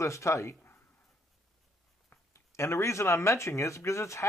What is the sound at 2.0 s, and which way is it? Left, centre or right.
Speech, left.